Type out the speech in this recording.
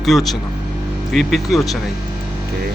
Включено. Він підключений. Окей.